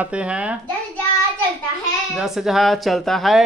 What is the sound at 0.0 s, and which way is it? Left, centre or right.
Speech, centre.